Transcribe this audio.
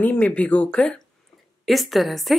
में भिगोकर इस तरह से।